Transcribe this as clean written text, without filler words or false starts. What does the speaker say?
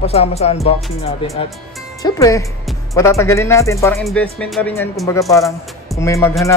Kasama sa unboxing natin. At syempre, patatagalin natin, parang investment na rin yan. Kumbaga parang kung may maghanap.